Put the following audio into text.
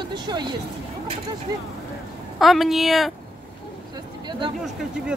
Тут еще есть. Ну-ка, подожди. А мне? Сейчас тебе дам. Надюшка, тебе.